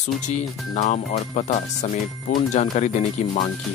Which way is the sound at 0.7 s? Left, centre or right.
Left.